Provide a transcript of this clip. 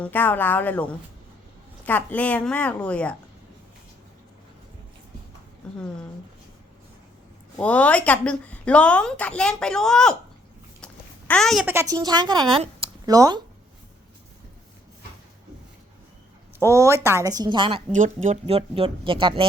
ก้าวร้าวเลยหลง กัดแรงมากเลยอ่ะ โอ้ยกัดดึงหลงกัดแรงไปลูก อย่าไปกัดชิงช้างขนาดนั้น หลง โอ้ยตายแล้วชิงช้างนะหยุดหยุดหยุดหยุดอย่ากัดแรง